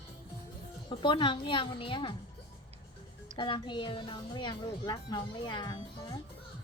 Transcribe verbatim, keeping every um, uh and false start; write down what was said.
โปโป้น้องหรือยังวันนี้ กำลังเฮียน้องหรือยังลูกรักน้องหรือยังฮะ